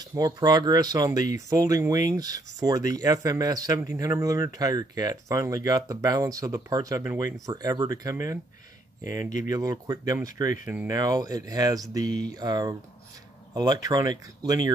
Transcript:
More progress on the folding wings for the FMS 1700mm Tigercat. Finally got the balance of the parts I've been waiting forever to come in and give you a little quick demonstration. Now it has the electronic linear